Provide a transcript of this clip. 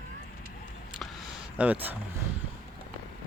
Evet.